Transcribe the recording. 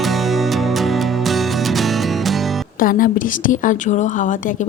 টানা বৃষ্টি আর ঝোড়ো হাওয়াতে একেবারে।